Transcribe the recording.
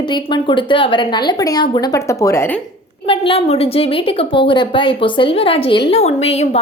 Treatment கொடுத்து அவரை நல்லபடியாக குணப்படுத்த போறாரு. ட்ரீட்மெண்ட்லாம் முடிஞ்சு வீட்டுக்கு போகிறப்ப இப்போ செல்வராஜ் எல்லா உண்மையையும்.